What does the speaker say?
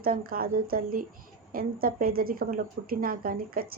కాదు తల్లి. ఎంత పేదరికంలో పుట్టినా కానీ.